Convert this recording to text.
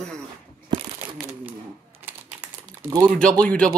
Go to